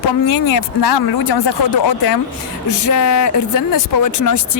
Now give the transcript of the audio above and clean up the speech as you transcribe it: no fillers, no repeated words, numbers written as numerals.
Przypomnienie nam, ludziom Zachodu, o tym, że rdzenne społeczności.